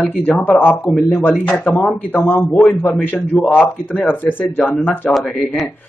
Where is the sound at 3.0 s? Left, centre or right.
Left.